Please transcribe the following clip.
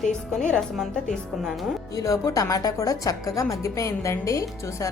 తీసుకుని రసం అంతా తీసుకున్నాను. ఈలోపు టమాటా కూడా చక్కగా మగ్గిపోయిందండి. చూసారా?